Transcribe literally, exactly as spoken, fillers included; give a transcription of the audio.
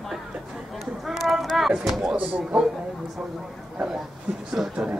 Everything was.